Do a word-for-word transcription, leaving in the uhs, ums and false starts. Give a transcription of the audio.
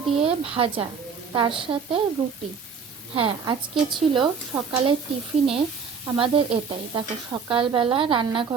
দিয়ে ভাজা, তার সাথে রুটি। হ্যাঁ, আজকে ছিল সকালের টিফিনে আমাদের এটাই। দেখো, সকালবেলা রান্নাঘর।